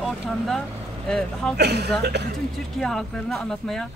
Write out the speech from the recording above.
Ortamda halkımıza, bütün Türkiye halklarına anlatmaya.